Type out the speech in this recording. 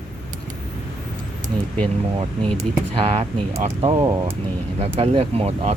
นี่เปลี่ยนโหมด นี่ discharge นี่ auto นี่ แล้วก็เลือกโหมด